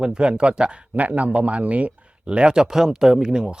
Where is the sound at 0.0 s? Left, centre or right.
Centre.